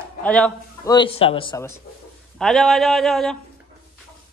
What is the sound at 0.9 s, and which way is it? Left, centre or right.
Speech, centre.